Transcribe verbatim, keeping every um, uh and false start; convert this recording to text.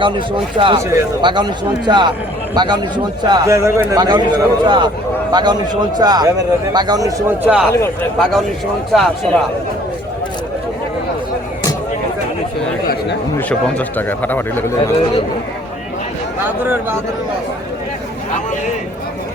উনিশশো পঞ্চাশ, পাকা উনিশশো পঞ্চাশ, পাকা উনিশশো পঞ্চাশ, পাকা উনিশশো পঞ্চাশ, পাকা উনিশশো পঞ্চাশ, পাকা উনিশশো পঞ্চাশ, পাকা উনিশশো পঞ্চাশ সরা। উনিশশো পঞ্চাশ টাকায় ফাটাফাটি লেভেলের মাছগুলো। বাহাদুরের বাহাদুরের।